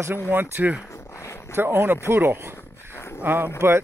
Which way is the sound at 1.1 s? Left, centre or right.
Left.